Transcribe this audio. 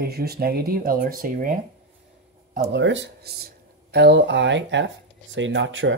Juste négatif, alors c'est rien. Alors, LIF, c'est notre.